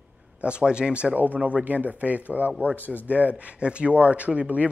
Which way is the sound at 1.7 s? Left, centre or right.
Right.